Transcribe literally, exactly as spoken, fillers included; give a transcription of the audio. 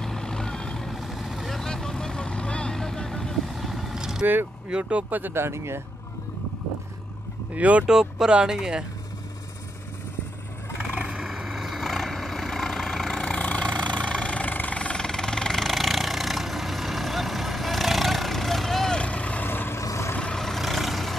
YouTube पर चढ़ानी है, YouTube पर आनी है।